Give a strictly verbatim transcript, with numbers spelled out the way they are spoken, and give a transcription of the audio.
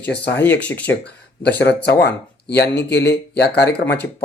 सहाय्यक शिक्षक दशरथ चव्हाण यांनी केले. या कार्यक्रमाचे.